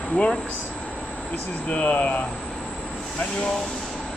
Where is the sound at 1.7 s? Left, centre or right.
Left.